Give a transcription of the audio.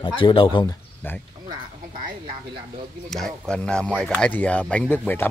Mà chiếu đầu không thôi. Đấy. Không phải làm thì làm được. Đấy, còn mọi cái thì bánh biết 18.